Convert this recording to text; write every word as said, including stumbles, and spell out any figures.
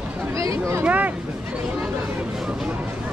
Gel.